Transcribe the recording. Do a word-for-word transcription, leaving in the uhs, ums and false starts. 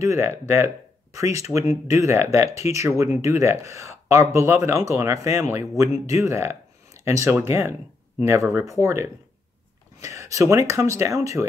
Do that. That priest wouldn't do that. That teacher wouldn't do that. Our beloved uncle in our family wouldn't do that. And so again, never reported. So when it comes down to it,